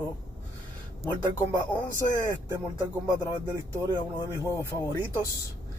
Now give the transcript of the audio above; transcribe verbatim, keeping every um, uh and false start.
Mortal Kombat once, este Mortal Kombat a través de la historia, uno de mis juegos favoritos.